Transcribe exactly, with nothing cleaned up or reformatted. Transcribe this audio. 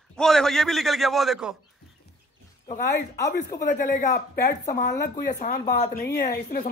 वो देखो ये भी निकल गया, वो देखो। तो गाइस अब इसको पता चलेगा पेट संभालना कोई आसान बात नहीं है। इसने।